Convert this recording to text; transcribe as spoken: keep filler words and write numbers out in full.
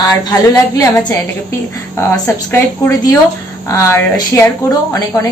আর ভালো লাগলে আমার চ্যানেলটাকে সাবস্ক্রাইব করে দিও আর শেয়ার করো অনেক অনেক।